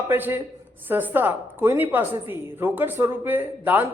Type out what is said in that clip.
આપે છે. સંસ્થા કોઈની પાસેથી રોકડ સ્વરૂપે દાન.